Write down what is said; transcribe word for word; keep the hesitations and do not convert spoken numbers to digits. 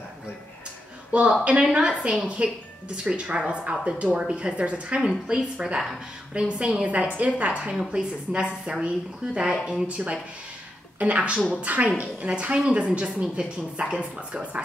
Like, Well, and I'm not saying kick discrete trials out the door because there's a time and place for them. What I'm saying is that if that time and place is necessary, you include that into like an actual timing. And a timing doesn't just mean fifteen seconds, let's go as fast.